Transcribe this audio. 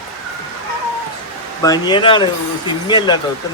ബനിയനാണ്, സിമ്മിയല്ല കേട്ടോ.